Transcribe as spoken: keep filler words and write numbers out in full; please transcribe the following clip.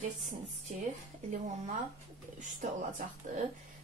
Biləcəksiniz ki, limonlar üstə olacaqdır.